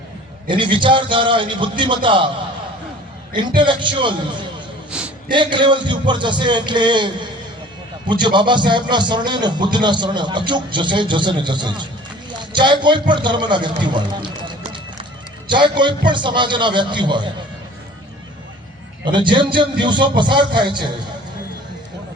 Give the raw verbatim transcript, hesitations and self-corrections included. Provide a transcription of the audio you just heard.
એની વિચારધારા, એની બુદ્ધિમત્તા, ઇન્ટેલેક્ચ્યુઅલ એક લેવલથી ઉપર જશે એટલે પૂજ્ય બાબા સાહેબના શરણે અને બુદ્ધના શરણે અચૂક જશે, જશે ને જશે જ. ચાહે કોઈ પણ ધર્મના વ્યક્તિ હોય, ચાહે કોઈ પણ સમાજના વ્યક્તિ હોય. અને જેમ જેમ દિવસો પસાર થાય છે.